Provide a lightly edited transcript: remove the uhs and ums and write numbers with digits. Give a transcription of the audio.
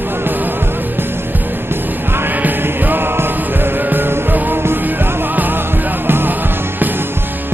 I'm your terrible lover, lover.